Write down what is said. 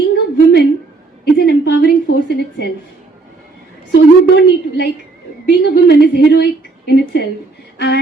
Being a woman is an empowering force in itself. So you don't need to, like, being a woman is heroic in itself.